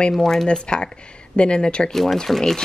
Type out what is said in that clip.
Way more in this pack than in the turkey ones from